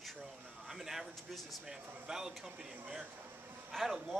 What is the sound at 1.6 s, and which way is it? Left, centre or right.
A man's voice, centre.